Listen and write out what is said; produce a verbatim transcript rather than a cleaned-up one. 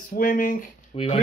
Swimming. We want.